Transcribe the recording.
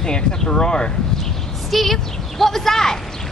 Except a roar. Steve, what was that?